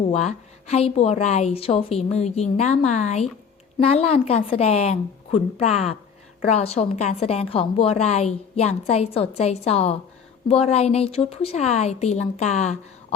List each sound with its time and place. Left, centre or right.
0.1 s a woman's voice: left